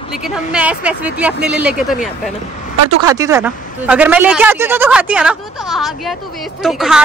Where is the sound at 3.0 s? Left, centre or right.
Centre.